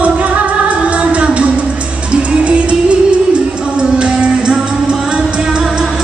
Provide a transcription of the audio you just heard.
Langkahmu diiringi oleh rahmatnya.